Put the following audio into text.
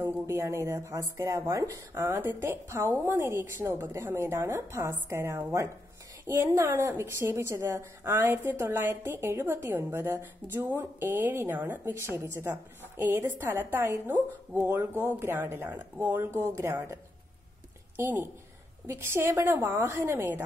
കൂടിയാണ് ഇത് ഭാസ്കര 1. ആദ്യത്തെ ഭൗമ നിരീക്ഷണ ഉപഗ്രഹം ഏതാണ്? ഭാസ്കര 1. എന്നാണ് വിക്ഷേപിച്ചത്? 1979 ജൂൺ 7-നാണ് വിക്ഷേപിച്ചത്. ഏത് സ്ഥലത്തായിരുന്നു? വോൾഗോഗ്രാഡിലാണ്. വോൾഗോഗ്രാഡ്. ഇനി വിക്ഷേപണ വാഹനം ഏതാണ്?